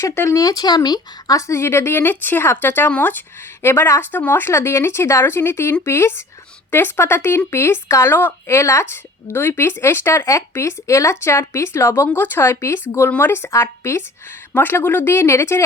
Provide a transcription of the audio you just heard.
তেল নিয়েছি আমি, আস্ত জিরে দিয়ে নিচ্ছি হাফ চা চামচ। এবার আস্ত মশলা দিয়ে নিচ্ছি দারুচিনি 3 পিস, তেজপাতা 3 পিস, কালো এলাচ 2 piece, star 1 piece, এলাচ 4 পিস, লবঙ্গ 6 পিস, গোলমরিচ 8 পিস। মশলাগুলো দিয়ে নেড়েচেড়ে।